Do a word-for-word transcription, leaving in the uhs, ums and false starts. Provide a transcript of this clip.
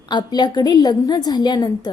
आपल्याकडे लग्न झाल्यानंतर.